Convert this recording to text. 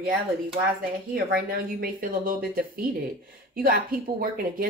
Reality. Why is that here? Right now, you may feel a little bit defeated. You got people working against.